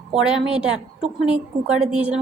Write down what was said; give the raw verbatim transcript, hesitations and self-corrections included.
পরে আমি এটা একটুখানি কুকারে দিয়েছিলাম।